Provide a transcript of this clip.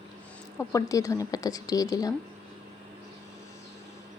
ওপর দিয়ে ধনেপাতা ছিটিয়ে দিলাম।